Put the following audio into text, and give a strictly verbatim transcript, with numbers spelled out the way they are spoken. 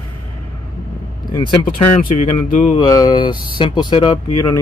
In simple terms, if you're gonna do a simple setup, you don't need.